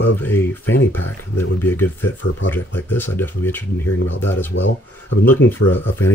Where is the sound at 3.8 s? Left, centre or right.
Left.